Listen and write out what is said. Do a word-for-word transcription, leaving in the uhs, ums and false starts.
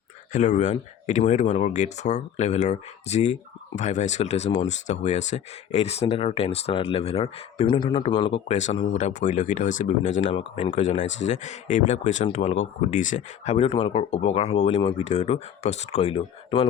Hello everyone, ইতিমধ্যে তোমালোকৰ grade four লেভেলৰ যি ভাইভা স্কিল টেষ্টসমূহ অনুষ্ঠিত হৈ আছে, এইট ষ্টেণ্ডাৰ্ড আৰু টেন ষ্টেণ্ডাৰ্ড লেভেলৰ বিভিন্ন ধৰণৰ তোমালোকক কুৱেশ্যনসমূহ সোধা পৰিলক্ষিত হৈছে। বিভিন্নজনে আমাক কমেণ্ট কৰি জনাইছে যে এইবিলাক কুৱেশ্যন তোমালোকক সুধিছে। ভাবিলোঁ তোমালোকৰ উপকাৰ হ'ব বুলি মই ভিডিঅ'টো প্ৰস্তুত কৰিলোঁ। তোমালোক।